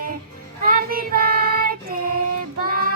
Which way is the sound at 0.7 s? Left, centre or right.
Right.